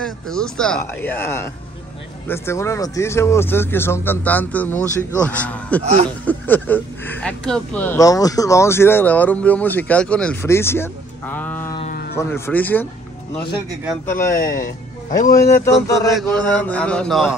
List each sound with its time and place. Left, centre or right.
0.0 s speech: centre
11.8 s a sound: left
12.2 s speech: centre
14.5 s speech: left
15.3 s speech: centre